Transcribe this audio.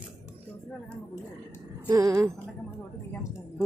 പണ്ടൊക്കെ നമ്മൾ തോട്ടിൽ കുളിക്കാൻ.